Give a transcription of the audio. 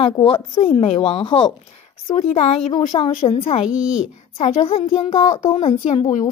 国最美王后。苏提达一路上神采奕奕，踩着恨天高都能健步如。